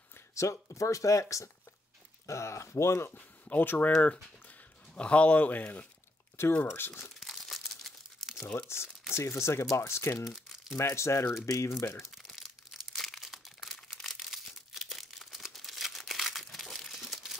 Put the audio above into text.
So, first packs, one ultra rare, a holo, and two reverses. So let's see if the second box can match that or be even better.